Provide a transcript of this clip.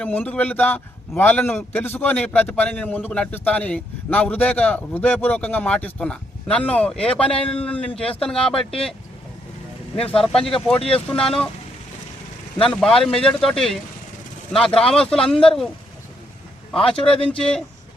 ముందుకు వెళుతా, వాళ్ళను తెలుసుకొని ప్రతి పని నేను ముందుకు నడిపిస్తా అని నా హృదయపూర్వకంగా మాటిస్తున్నా. నన్ను ఏ పని అయినా నేను చేస్తాను కాబట్టి నేను సర్పంచ్గా పోటీ చేస్తున్నాను. నన్ను భారీ మెజార్టీతోటి నా గ్రామస్తులందరూ ఆశీర్వదించి.